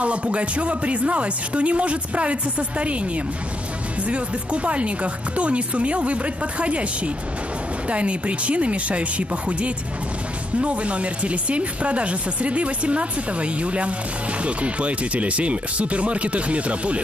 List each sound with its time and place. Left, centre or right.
0.0 s speech: right
4.0 s speech: right
7.9 s speech: right